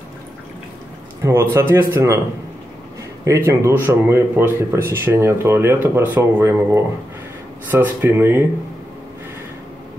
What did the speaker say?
Вот, соответственно, этим душем мы после посещения туалета просовываем его со спины.